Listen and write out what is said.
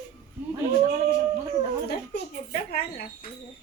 ভালো করে দাও, ভালো করে দাও, ভালো করে দাও, ভালো করে দাও। উপরটা ফাইন লাগছে।